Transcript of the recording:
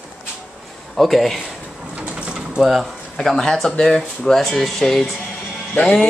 Okay. Well, I got my hats up there, glasses, shades. Dang.